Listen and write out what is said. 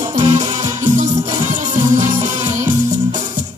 Y consta que no quiero ser un oso, ¿eh?